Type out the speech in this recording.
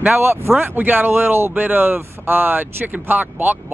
Now up front, we got a little bit of chicken pox.